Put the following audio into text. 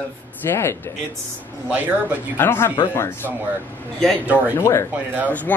Dead. It's lighter, but you can I don't have see it birthmarks. somewhere. Yeah, you do. Nowhere. Dory, can you point it out? There's one.